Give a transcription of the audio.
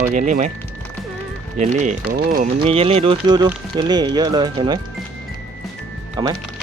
เอาเยลลี่ไหม เยลลี่ โอ้ มันมีเยลลี่ดูดูดูเยลลี่เยอะเลย เห็นไหม เอาไหม?